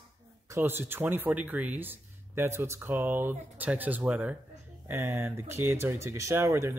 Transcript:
Close to 24 degrees. That's what's called Texas weather. And the kids already took a shower. They're in